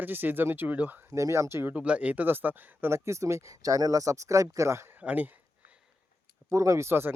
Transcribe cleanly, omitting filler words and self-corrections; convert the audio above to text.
शेतजमिनीची video नेहमी आमच्या यूट्यूबला येतच असतात, तर नक्कीच तुम्ही चॅनलला सबस्क्राईब करा आणि पूर्ण विश्वासाने.